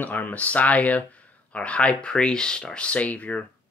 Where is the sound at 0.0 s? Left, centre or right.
Left.